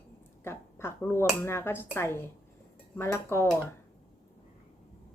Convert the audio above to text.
กับผักรวมนะก็จะใส่ มะละกอ